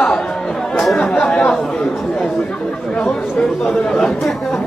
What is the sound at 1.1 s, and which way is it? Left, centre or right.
Chatter, centre.